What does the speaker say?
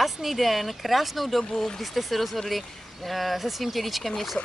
Krásný den, krásnou dobu, kdy jste se rozhodli se svým tělíčkem něco.